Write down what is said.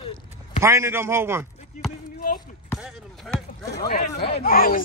Painted them whole one. You leaving me open.